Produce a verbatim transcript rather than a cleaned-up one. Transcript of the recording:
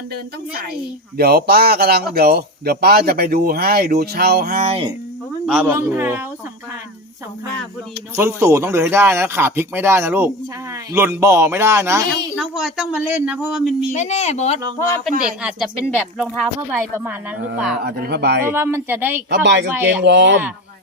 เดินต้องใส่ เดี๋ยวป้ากำลังเดี๋ยว เดี๋ยวป้าจะไปดูให้ดูเช่าให้ ป้าบอกอยู่ รองเท้าสำคัญสำคัญ พอดีน้อง ส้นสูงต้องเดินให้ได้นะขาพลิกไม่ได้นะลูก ใช่ หล่นบ่อไม่ได้นะ น้องพลอยต้องมาเล่นนะ เพราะว่ามันมี ไม่แน่บอสเพราะว่าเป็นเด็กอาจจะเป็นแบบรองเท้าผ้าใบประมาณนั้นหรือเปล่า อาจจะเป็นผ้าใบ เพราะว่ามันจะได้ ผ้าใบกางเกงวอร์ม เข้